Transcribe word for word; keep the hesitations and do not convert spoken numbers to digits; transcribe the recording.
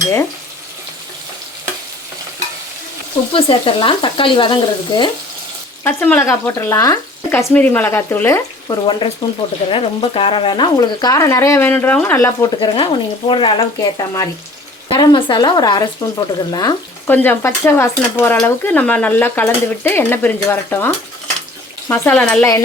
உப்பு சேர்த்துடலாம் தக்காளி வதங்குறதுக்கு. பச்சை மிளகாய் போட்டுடலாம். காஷ்மீரி மிளகாத்தூள் ஒரு ஒன்றரை ஸ்பூன் போட்டுக்கிறேன். ரொம்ப காரம் வேணாம். உங்களுக்கு காரம் நிறையா வேணுன்றவங்க நல்லா போட்டுக்கிறேங்க, நீங்கள் போடுற அளவுக்கு ஏற்ற மாதிரி. கரம் மசாலா ஒரு அரை ஸ்பூன் போட்டுக்கலாம். கொஞ்சம் பச்சை வாசனை போகிற அளவுக்கு நம்ம நல்லா கலந்து விட்டு எண்ணெய் பிரிஞ்சு வரட்டும். மசாலா நல்லா எண்ணெய்.